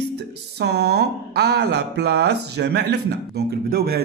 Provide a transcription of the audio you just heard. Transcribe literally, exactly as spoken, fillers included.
Sont à la place جامع الفنا. Donc نبداو بهذه.